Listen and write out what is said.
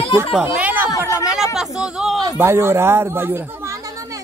Disculpa. Por lo menos pasó dos. Va a llorar, va a llorar.